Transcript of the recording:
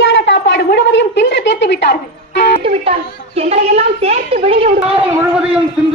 சாப்பாடு முழுவதையும் தின்று தீர்த்து விட்டார்கள். விட்டால் எங்களை எல்லாம் சேர்த்து விழுங்கி விடுவார்கள். முழுவதையும்.